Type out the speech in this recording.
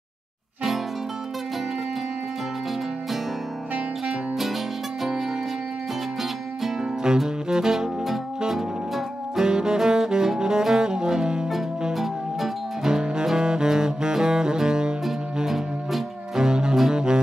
(no speech)